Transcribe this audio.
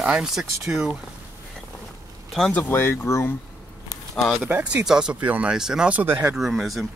I'm 6'2", tons of leg room. The back seats also feel nice, and also the headroom is